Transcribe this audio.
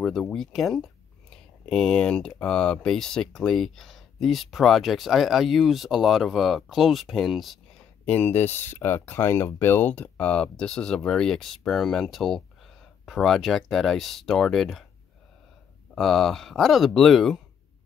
Over the weekend, and basically these projects, I use a lot of clothespins in this kind of build. This is a very experimental project that I started out of the blue.